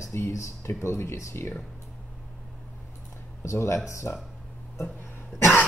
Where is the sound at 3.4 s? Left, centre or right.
Left.